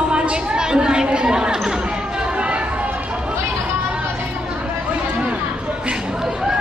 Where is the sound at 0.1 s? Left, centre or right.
Right.